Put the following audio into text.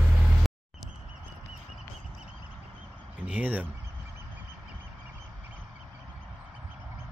Can you hear them?